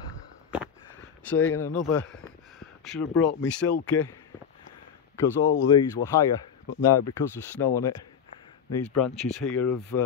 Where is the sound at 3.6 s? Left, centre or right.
Left.